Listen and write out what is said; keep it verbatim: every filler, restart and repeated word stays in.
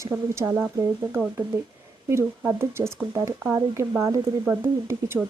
మీకు చాలా ప్రయోజనంగా ఉంటుంది. మీరు అర్థం చేసుకుంటారు. ఆరోగ్యం బాగాలేదని బంధువు ఇంటికి చోటు.